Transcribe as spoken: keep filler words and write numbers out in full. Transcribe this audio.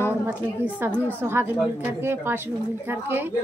और मतलब कि सभी सुहागिन मिल करके, पांच लोग मिल करके।